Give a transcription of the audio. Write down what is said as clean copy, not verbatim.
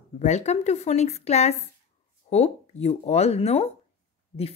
Welcome to phonics class. Hope you all know the